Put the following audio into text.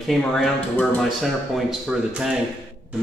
Came around to where my center points for the tank, the